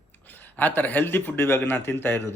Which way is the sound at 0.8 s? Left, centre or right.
Centre.